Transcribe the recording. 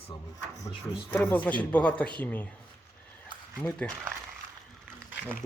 Самый большой. Треба, значить, багато хімії. Мити.